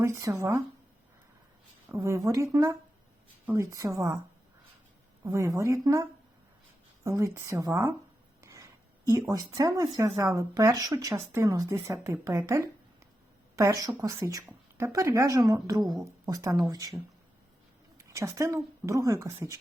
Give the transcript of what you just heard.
Лицьова, виворітна, лицьова, виворітна, лицьова. І ось це ми зв'язали першу частину з 10 петель, першу косичку. Тепер в'яжемо другу установчу частину другої косички.